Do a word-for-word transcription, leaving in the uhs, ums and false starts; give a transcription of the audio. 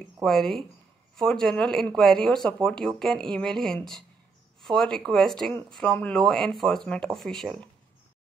Query. For general inquiry or support, you can email Hinge. For requesting from law enforcement official.